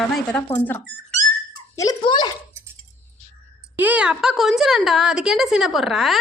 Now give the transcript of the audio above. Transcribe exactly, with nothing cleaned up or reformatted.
இப்போ தான் கொஞ்சம் இல்லை போல. ஏய் அப்பா கொஞ்சறான்டா, அதுக்கு என்ன சீனை போடுற?